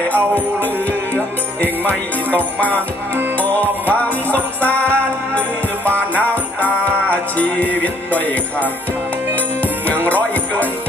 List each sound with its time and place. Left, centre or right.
1.6 s music: left